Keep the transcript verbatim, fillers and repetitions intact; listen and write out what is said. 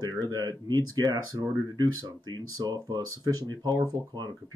There that needs gas in order to do something. So if a sufficiently powerful quantum computer